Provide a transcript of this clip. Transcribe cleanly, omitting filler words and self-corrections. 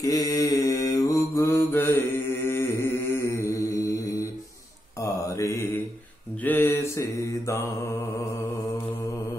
के उग गए आरे जैसे दांत।